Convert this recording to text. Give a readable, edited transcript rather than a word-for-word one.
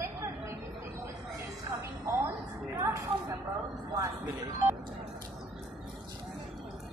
Central Railway Station is coming on platform number 1.